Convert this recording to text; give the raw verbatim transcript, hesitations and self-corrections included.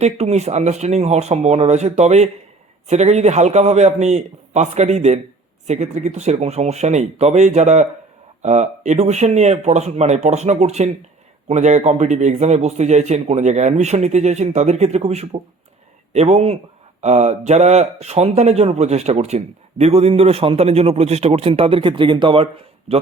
একটু মিসআন্ডারস্ট্যান্ডিং হওয়ার সম্ভাবনা রয়েছে, তবে সেটাকে যদি হালকাভাবে আপনি পাশ কাটিয়ে দেন, সেক্ষেত্রে কিন্তু সেরকম সমস্যা নেই। তবে যারা এডুকেশন নিয়ে পড়াশোনা মানে পড়াশোনা করছেন, কোনো জায়গায় কম্পিটিটিভ এক্সামে বসতে চাইছেন, কোনো জায়গায় অ্যাডমিশন নিতে চাইছেন, তাদের ক্ষেত্রে খুবই শুভ। এবং যারা সন্তানের জন্য প্রচেষ্টা করছেন, দীর্ঘদিন ধরে সন্তানের জন্য প্রচেষ্টা করছেন, তাদের ক্ষেত্রে কিন্তু আবার।